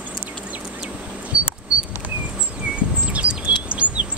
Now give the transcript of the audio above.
(no speech)